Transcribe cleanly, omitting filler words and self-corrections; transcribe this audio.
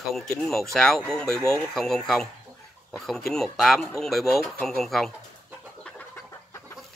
0916 474 000 hoặc 0918 474 000.